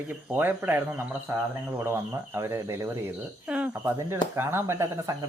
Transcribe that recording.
പോയപ്പോഴായിരുന്നു നമ്മുടെ സാധനങ്ങൾ ഇവിടെ വന്ന് അവർ ഡെലിവറി ചെയ്തത്. അപ്പൊ അതിന്റെ ഒരു കാണാൻ പറ്റാത്തതിന്റെ സങ്കടം.